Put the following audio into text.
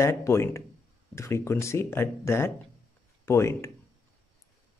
That point, the frequency at that point.